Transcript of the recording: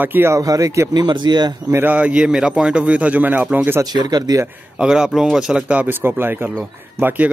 बाकी हर एक की अपनी मर्जी है। मेरा point of view था जो मैंने आप लोगों के साथ शेयर कर दिया है। अगर आप लोगों को अच्छा लगता है आप इसको अप्लाई कर लो। बाकी।